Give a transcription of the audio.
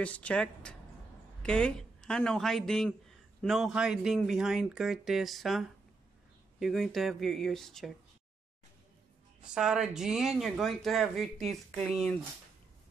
Ears checked. Okay? Huh? No hiding. No hiding behind Curtis, huh? You're going to have your ears checked. Sarah Jean, you're going to have your teeth cleaned.